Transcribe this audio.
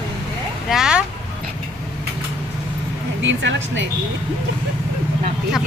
రా. దీని సెలక్షన్ ఇది.